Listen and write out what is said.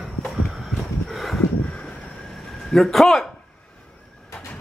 You're caught!